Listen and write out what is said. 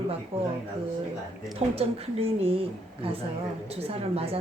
받고 그 통증 클리닉 가서 주사를 맞아.